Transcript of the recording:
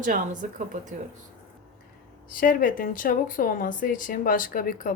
Ocağımızı kapatıyoruz. Şerbetin çabuk soğuması için başka bir kaba.